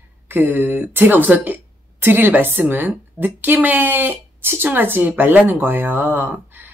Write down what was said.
제가 우선 드릴 말씀은 느낌에 치중하지 말라는 거예요.